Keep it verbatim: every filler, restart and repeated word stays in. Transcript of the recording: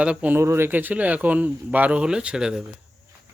দাদা পনেরো রেখেছিল, এখন বারো হলে ছেড়ে দেবে।